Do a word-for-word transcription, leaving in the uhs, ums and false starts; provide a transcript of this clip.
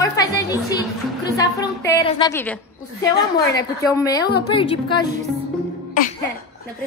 Faz a gente cruzar fronteiras, né, Vivian? O seu amor, né? Porque o meu eu perdi por causa disso. Não.